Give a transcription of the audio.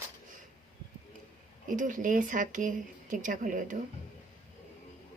ಇದು ಲೇಸ್ ಹಾಕಿ ಜಿಗ್ಜಾಗ್ ಹೊಲಿಯೋದು.